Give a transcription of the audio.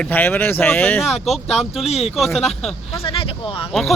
เป็นไผมาได้ใส่ โฆษณากกจามจุรีโฆษณา โฆษณาเจ้าของ อ๋อ